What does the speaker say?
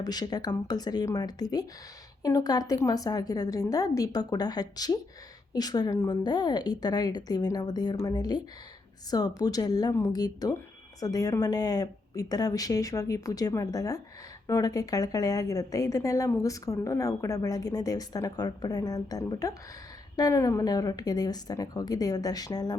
ಅಭಿಷೇಕ ಕಂಪಲ್ಸರಿ ಮಾಡ್ತೀವಿ. ಇನ್ನು ಕಾರ್ತಿಕ್ ಮಾಸ ಆಗಿರೋದ್ರಿಂದ ದೀಪ ಕೂಡ ಹಚ್ಚಿ ಈಶ್ವರನ ಮುಂದೆ ಈ ಥರ ಇಡ್ತೀವಿ ನಾವು ದೇವ್ರ ಮನೇಲಿ. ಸೊ ಪೂಜೆ ಎಲ್ಲ ಮುಗೀತು. ಸೊ ದೇವ್ರ ಮನೆ ಈ ಥರ ವಿಶೇಷವಾಗಿ ಪೂಜೆ ಮಾಡಿದಾಗ ನೋಡೋಕ್ಕೆ ಕಳಕಳೆಯಾಗಿರುತ್ತೆ. ಇದನ್ನೆಲ್ಲ ಮುಗಿಸ್ಕೊಂಡು ನಾವು ಕೂಡ ಬೆಳಗ್ಗೆನೇ ದೇವಸ್ಥಾನಕ್ಕೆ ಹೊರಟ್ಬಿಡೋಣ ಅಂತ ಅಂದ್ಬಿಟ್ಟು ನಾನು ನಮ್ಮ ಮನೆಯವರೊಟ್ಟಿಗೆ ದೇವಸ್ಥಾನಕ್ಕೆ ಹೋಗಿ ದೇವ್ರ ದರ್ಶನ ಎಲ್ಲ.